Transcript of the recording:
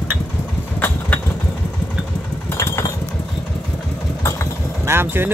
Nam chứa.